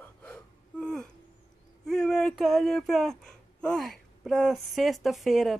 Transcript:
Remarcada pra sexta-feira.